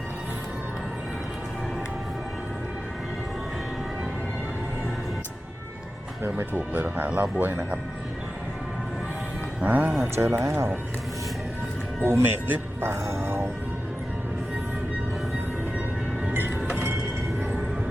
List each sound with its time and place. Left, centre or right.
6.3 s speech: right
9.6 s speech: right
10.0 s speech: right
12.0 s speech: right
16.6 s a sound: right